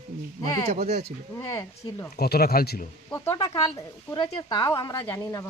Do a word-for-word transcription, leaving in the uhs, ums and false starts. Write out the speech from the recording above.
মাটি চাপা দেওয়া ছিল? হ্যাঁ, ছিল। কতটা খাল ছিল? কতটা খাল করেছে তাও আমরা জানি না।